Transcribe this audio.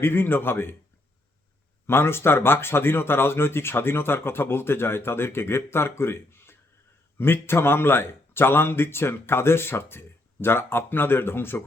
বিভিন্নভাবে মানুষ তার বাক স্বাধীনতা, রাজনৈতিক স্বাধীনতার কথা বলতে যায়, তাদেরকে গ্রেপ্তার করে মিথ্যা মামলায় চালান দিচ্ছেন কাদের স্বার্থে? যারা আপনাদের ধ্বংস।